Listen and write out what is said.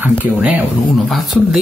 Anche 1 euro, uno va su.